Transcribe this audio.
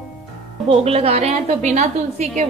भोग लगा रहे हैं तो बिना तुलसी के।